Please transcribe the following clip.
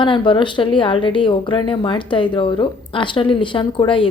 ನಾನು ಬರೋಷ್ಟರಲ್ಲಿ ಆಲ್ರೆಡಿ ಒಗ್ಗರಣೆ ಮಾಡ್ತಾಯಿದ್ರು ಅವರು. ಅಷ್ಟರಲ್ಲಿ ಲಿಶಾಂತ್ ಕೂಡ.